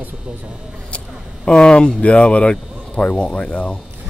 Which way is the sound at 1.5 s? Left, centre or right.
Left.